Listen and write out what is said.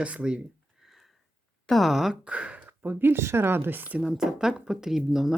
Щасливі. Так, побільше радості нам це так потрібно.